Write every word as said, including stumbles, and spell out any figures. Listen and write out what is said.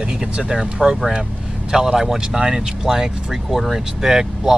That he can sit there and program, tell it I want nine inch plank, three quarter inch thick, blah,